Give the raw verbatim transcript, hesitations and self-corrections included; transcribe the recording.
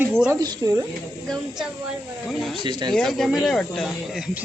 गोरा दिसतोय रे. गमचा ball. A I camera आहे वाटतं.